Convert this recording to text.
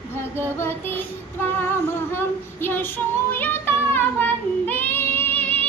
Bhagwati त्वामहं यशोयुता Vande.